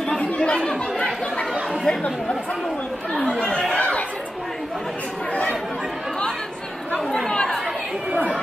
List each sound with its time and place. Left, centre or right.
0.2 s chatter: left
1.9 s speech: left
3.2 s chatter: left
3.7 s chatter: left
5.3 s chatter: left
7.1 s chatter: centre